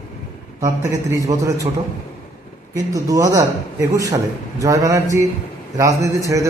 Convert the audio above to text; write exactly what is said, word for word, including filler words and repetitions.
তার থেকে তিরিশ বছরের ছোট। কিন্তু দু হাজার একুশ সালে জয় ব্যানার্জি রাজনীতি ছেড়ে।